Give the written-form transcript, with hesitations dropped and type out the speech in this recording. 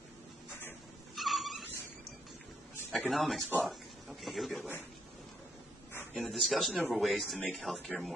Economics block. Okay, here we go. In the discussion over ways to make healthcare more